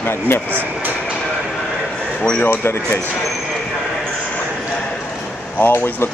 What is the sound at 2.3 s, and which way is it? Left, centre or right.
Speech, left.